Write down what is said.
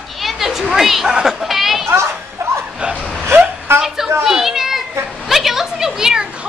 In the drink, okay? It's a wiener. Like, it looks like a wiener.